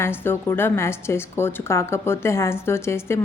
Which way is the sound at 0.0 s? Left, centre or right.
Centre.